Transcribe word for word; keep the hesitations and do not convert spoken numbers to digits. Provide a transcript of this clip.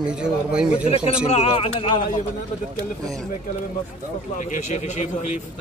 مئتين وأربعين مئتين وخمسين دولار. يا شيخ شيء مكلف.